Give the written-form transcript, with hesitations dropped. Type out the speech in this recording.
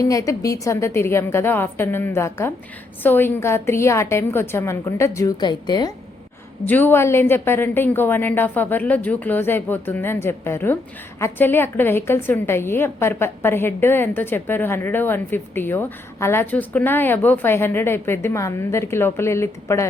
అయితే బీచ్ అంతా తిరిగాం కదా ఆఫ్టర్నూన్ దాకా. సో ఇంకా 3 ఆ టైంకి వచ్చామనుకుంటా జూకి అయితే. జూ వాళ్ళు ఏం చెప్పారంటే ఇంకో 1.5 అవర్లో జూ క్లోజ్ అయిపోతుంది అని చెప్పారు. యాక్చువల్లీ అక్కడ వెహికల్స్ ఉంటాయి, పర్ హెడ్ ఎంతో చెప్పారు, 100 150. అలా చూసుకున్నా అబోవ్ 500 అయిపోద్ది మా అందరికి లోపల వెళ్ళి తిప్పడానికి.